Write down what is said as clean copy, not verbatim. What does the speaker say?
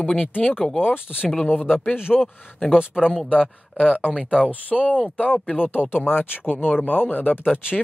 Bonitinho que eu gosto, símbolo novo da Peugeot, negócio para mudar, aumentar o som, tal, piloto automático normal, não é adaptativo.